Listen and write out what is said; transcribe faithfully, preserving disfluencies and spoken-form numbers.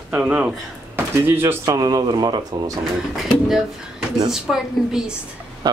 Oh no. Did you just run another marathon or something? Kind of. It was No? a Spartan beast.